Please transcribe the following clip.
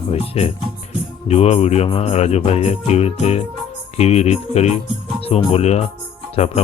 હોય છે. જુઓ વિડીયોમાં રાજુભાઈએ કેવી રીતે કેવી રીત કરી, શું બોલ્યા છાપરા.